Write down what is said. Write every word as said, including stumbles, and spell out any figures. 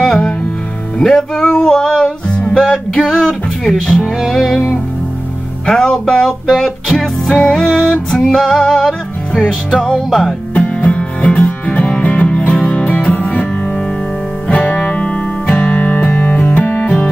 I never was that good at fishing. How about that kissing tonight if fish don't bite?